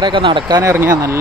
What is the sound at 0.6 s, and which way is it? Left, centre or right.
Speech, right.